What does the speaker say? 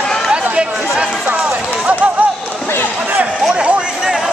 Hold it, hold it.